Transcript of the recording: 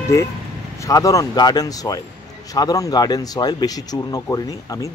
সাধারণ garden soil বেশি চূর্ণ করিনি আমি।